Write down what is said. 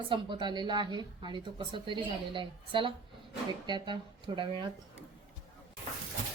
संपत आलेला आहे आणि तो कसा तरी झालेला आहे. चला, भेटते आता थोड्या वेळात.